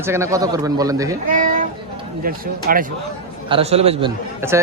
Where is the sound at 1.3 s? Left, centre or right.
Right.